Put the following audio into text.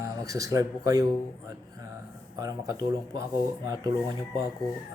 Mag-subscribe po kayo at para makatulong po ako, matulungan niyo po ako.